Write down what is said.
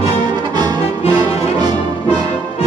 (no speech)